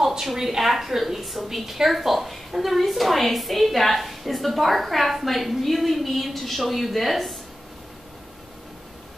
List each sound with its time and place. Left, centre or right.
0.2 s a woman's voice: centre